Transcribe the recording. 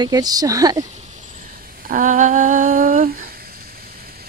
A good shot of